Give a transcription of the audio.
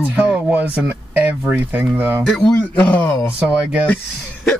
That's how it was in everything, though. It was, oh. So I guess. It